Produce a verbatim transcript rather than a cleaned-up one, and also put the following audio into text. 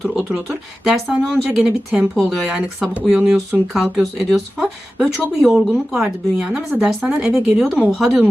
Otur otur otur. Dershane olunca gene bir tempo oluyor. Yani sabah uyanıyorsun, kalkıyorsun, ediyorsun falan. Böyle çok bir yorgunluk vardı bünyemde. Mesela dershaneden eve geliyordum. Oha diyordum.